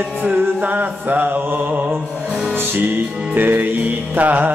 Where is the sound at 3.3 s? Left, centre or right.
Right.